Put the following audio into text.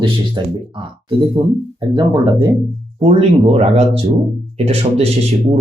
শেষে থাকবে আ। তো দেখুন এক্সাম্পলটাতে পুল্লিঙ্গ রাগাচ্চু, এটা শব্দের শেষে উ।